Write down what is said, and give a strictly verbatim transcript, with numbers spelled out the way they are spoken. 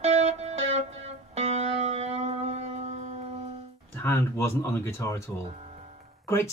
The hand wasn't on the guitar at all. Great.